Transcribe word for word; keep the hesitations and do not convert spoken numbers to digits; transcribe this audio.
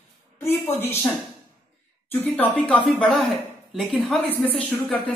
Preposition, चूंकि topic काफी बड़ा है लेकिन हम इसमें से शुरू करते हैं।